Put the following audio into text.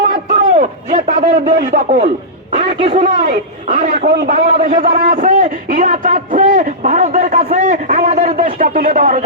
মাত্র যে তাদের দেশ দখল, আর কিছু নয়। আর এখন বাংলাদেশে যারা আছে এরা চাচ্ছে ভারতের কাছে আমাদের দেশটা তুলে দেওয়ার।